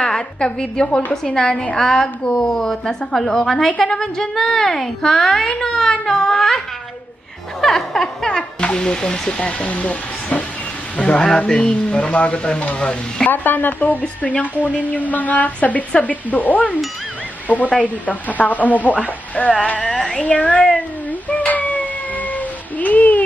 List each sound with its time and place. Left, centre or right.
0.0 s a woman's voice: left
7.6 s a woman's voice: centre
8.3 s speech: left
11.0 s speech: left
13.3 s speech: left
14.0 s a woman's voice: left
17.7 s a woman's voice: left
21.3 s a sound: left
22.3 s child singing: left